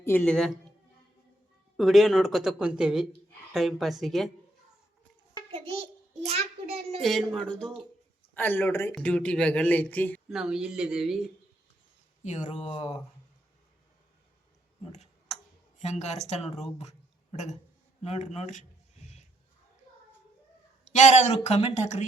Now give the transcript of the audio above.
ಇಲ್ಲಿದೆ ವಿಡಿಯೋ ನೋಡ್ಕೊತ ಕುಂತೇವಿ ಟೈಮ್ ಪಾಸಿಗೆ. ಏನು ಮಾಡೋದು? ಅಲ್ಲಿ ನೋಡ್ರಿ, ಡ್ಯೂಟಿ ಬ್ಯಾಗ್ ಅಲ್ಲಿ ಐತಿ. ನಾವು ಇಲ್ಲಿದ್ದೇವಿ. ಇವರು ನೋಡ್ರಿ, ಹೆಂಗೆ ಆರಿಸ್ತಾರ ನೋಡ್ರಿ ಒಬ್ಬ ಹುಡುಗ. ನೋಡ್ರಿ ನೋಡ್ರಿ, ಯಾರಾದರೂ ಕಮೆಂಟ್ ಹಾಕ್ರಿ.